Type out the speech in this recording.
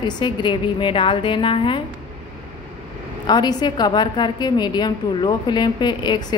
इसे ग्रेवी में डाल देना है और इसे कवर करके medium to low flame पे 1 से